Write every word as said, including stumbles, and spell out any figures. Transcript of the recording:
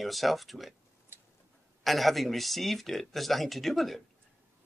Yourself to it. And having received it, there's nothing to do with it.